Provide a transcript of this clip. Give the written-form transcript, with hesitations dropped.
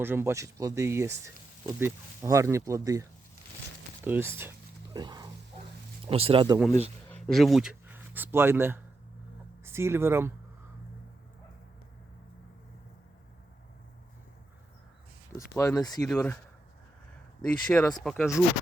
Можемо бачити, плоди є. Плоди, гарні плоди. Тобто ось рядом вони ж живуть з Плайне Сільвером. Тобто Плайне Сільвер. І ще раз покажу.